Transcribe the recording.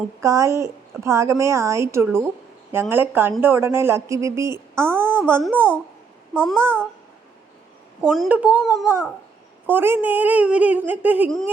മുക്കാൽ ഭാഗമേ ആയിട്ടുള്ളൂ. ഞങ്ങളെ കണ്ട ഉടനെ ലക്കി ബേബി, ആ വന്നോ മമ്മ, കൊണ്ടുപോ മമ്മ, കുറേ നേരം ഇവരിരുന്നിട്ട് ഇങ്ങനെ.